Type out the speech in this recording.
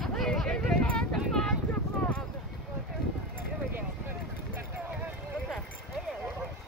Please be prepared to find your blob. Here we go. Okay.